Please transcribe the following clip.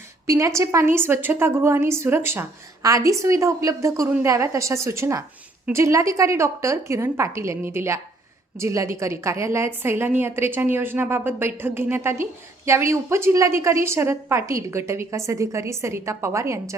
पिण्याचे पाणी, स्वच्छतागृह आणि सुरक्षा आदी सुविधा उपलब्ध करून द्याव्यात, अशा सूचना जिल्हाधिकारी डॉक्टर किरण पाटील यांनी दिल्या. जिल्हाधिकारी कार्यालयात सैलानी यात्रेच्या नियोजनाबाबत बैठक घेण्यात आली. यावेळी उपजिल्हाधिकारी शरद पाटील, गटविकास अधिकारी सरिता पवार यांच्या.